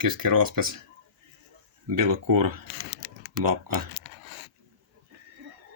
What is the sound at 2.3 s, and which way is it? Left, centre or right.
Speech, right.